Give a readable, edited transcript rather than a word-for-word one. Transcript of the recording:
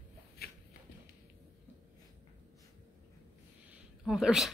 Oh, there's